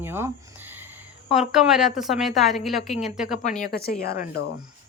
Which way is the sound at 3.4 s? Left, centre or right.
Left.